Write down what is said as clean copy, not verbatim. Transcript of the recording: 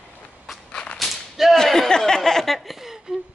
Yeah!